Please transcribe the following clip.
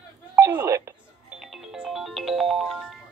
Tulip.